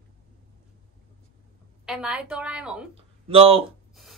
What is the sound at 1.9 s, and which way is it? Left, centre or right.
A woman's voice, centre.